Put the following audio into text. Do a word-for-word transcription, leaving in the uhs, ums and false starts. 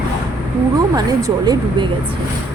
পুরো মানে জলে ডুবে গেছে।